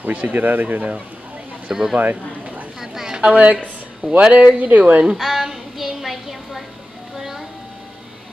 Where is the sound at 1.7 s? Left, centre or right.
Right.